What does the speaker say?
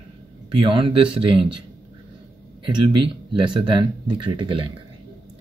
Beyond this range, it will be lesser than the critical angle.